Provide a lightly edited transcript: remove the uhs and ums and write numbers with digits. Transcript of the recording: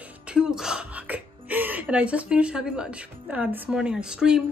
2 o'clock and I just finished having lunch. This morning I streamed.